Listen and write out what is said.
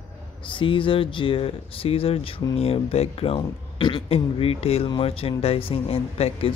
Caesar Jr. Background in retail merchandising and packaging.